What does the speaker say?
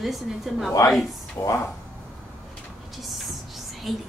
Listening to my voice. Why? I just hate it.